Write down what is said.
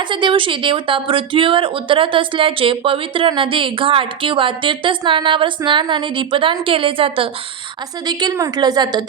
याच दिवशी देवता पृथ्वीवर उतरत असल्याचे पवित्र नदी, घाट किंवा तीर्थस्नानावर स्नान आणि दीपदान केले जातं असं देखील म्हटलं जातं.